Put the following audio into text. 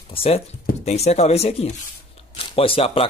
Tá certo? Tem que secar bem sequinha. Pode ser a placa.